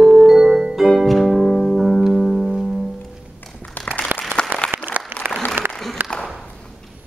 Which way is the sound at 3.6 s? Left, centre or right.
Left.